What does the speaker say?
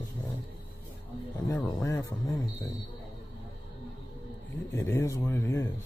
Man. I never ran from anything. It is what it is.